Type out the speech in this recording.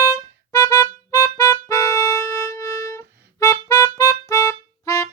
(no speech)